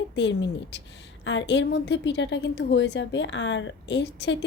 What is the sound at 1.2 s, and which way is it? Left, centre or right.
Speech, left.